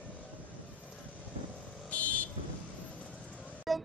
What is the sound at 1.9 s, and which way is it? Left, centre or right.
Vehicle, left.